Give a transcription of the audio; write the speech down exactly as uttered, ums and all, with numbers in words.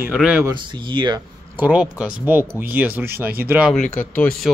Реверс є, коробка, збоку є зручна гідравліка, то сьо.